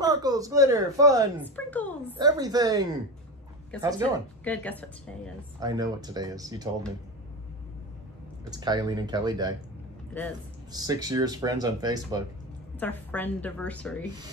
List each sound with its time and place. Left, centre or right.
0.0 s a woman's voice: centre
1.7 s speech: centre
2.1 s speech: centre
3.7 s a woman's voice: centre
5.6 s speech: centre
8.5 s speech: centre
10.7 s speech: centre
12.7 s a woman's voice: centre